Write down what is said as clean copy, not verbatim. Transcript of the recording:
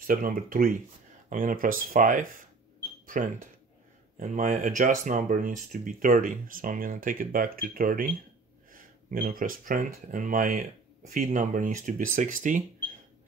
Step number 3, I'm going to press 5, print, and my adjust number needs to be 30, so I'm going to take it back to 30. I'm going to press print, and my feed number needs to be 60.